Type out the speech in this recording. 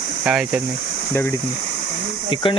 ह्या ह्याच्यात नाही, दगडीत नाही, तिकडनं.